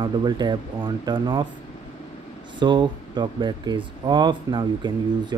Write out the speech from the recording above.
Now double tap on turn off. So TalkBack is off. Now you can use